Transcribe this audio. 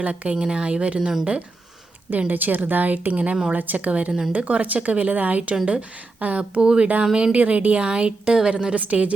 ളൊക്കെ ഇങ്ങനെ ആയി വരുന്നുണ്ട്. ഇതുണ്ട്, ചെറുതായിട്ടിങ്ങനെ മുളച്ചൊക്കെ വരുന്നുണ്ട്. കുറച്ചൊക്കെ വലുതായിട്ടുണ്ട്. പൂവിടാൻ വേണ്ടി റെഡിയായിട്ട് വരുന്നൊരു സ്റ്റേജ്.